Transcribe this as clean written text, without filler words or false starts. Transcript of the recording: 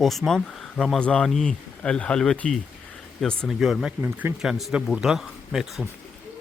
Osman Ramazani el-Halveti yazısını görmek mümkün. Kendisi de burada metfun.